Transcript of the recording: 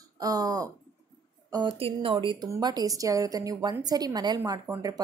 ತಿಂದು ನೋಡಿ, ತುಂಬ ಟೇಸ್ಟಿಯಾಗಿರುತ್ತೆ. ನೀವು ಒಂದು ಸರಿ ಮನೇಲಿ ಮಾಡಿಕೊಂಡ್ರೆ.